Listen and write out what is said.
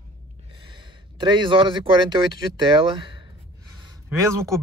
3 horas e 48 de tela. Mesmo com o